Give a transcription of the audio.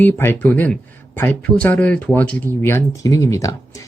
이 발표는 발표자를 도와주기 위한 기능입니다.